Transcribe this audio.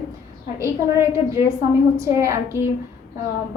আর এই কালারের একটা ড্রেস আমি হচ্ছে আর কি।